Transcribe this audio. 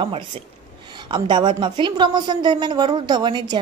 મળશે. અમદાવાદમાં film promotion દરમિયાન વરુણ ધવને.